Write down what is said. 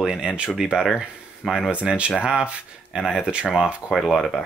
An inch would be better. Mine was an inch and a half, and I had to trim off quite a lot of